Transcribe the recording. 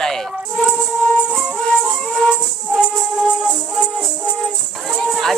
आहे.